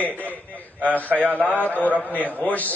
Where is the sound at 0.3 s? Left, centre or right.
Right.